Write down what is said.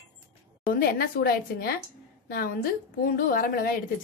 இப்போ வந்து எண்ணெய் சூடாயிடுச்சுங்க. நான் வந்து பூண்டு வரமிளகாய் எடுத்து.